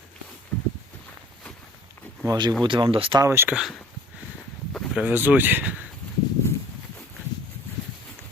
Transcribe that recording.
Може бути вам доставочка. Привезуть.